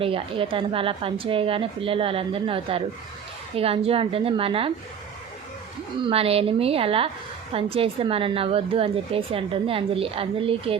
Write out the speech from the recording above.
ఇక తను అలా పంచ్ వేయగానే పిల్లలు వాళ్ళందరూ నవ్వుతారు. ఇక అంజు అంటుంది, మన ఎనిమి అలా పనిచేస్తే మనం నవ్వొద్దు అని చెప్పేసి అంటుంది అంజలి. అంజలికి.